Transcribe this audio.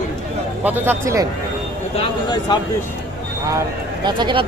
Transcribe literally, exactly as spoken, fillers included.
কত চাচ্ছিলেন? দাম তো ছাব্বিশ। আর বেচা কেনার?